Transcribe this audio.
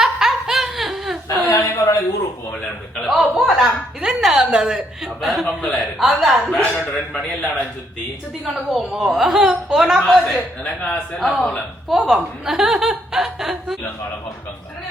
நாங்க நாளைக்கு ஒரு நாளைக்கு ஊருக்கு போவோம் எல்லாரும் போய். ஓ, போகலாம். இது என்ன வந்தது? அப்பதான் பம்பலா இருக்கு. அதான். வேன் ரெண்டு மணி எல்லாம் இடம் சுத்தி. சுத்தி கொண்டு போவோம். போனா போச்சு. எனக்கு ஆசை, எல்லாம் போலாம். போவோம். இல்ல, பக்கம்.